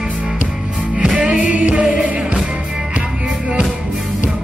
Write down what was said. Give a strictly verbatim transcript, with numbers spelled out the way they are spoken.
Hey, yeah, out here goes.